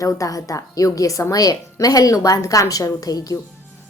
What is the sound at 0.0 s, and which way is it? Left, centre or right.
A woman's voice, left.